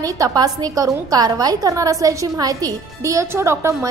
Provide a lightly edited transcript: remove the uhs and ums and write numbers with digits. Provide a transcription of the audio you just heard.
तपासणी करून कारवाई करणार असल्याची माहिती DHO doctor.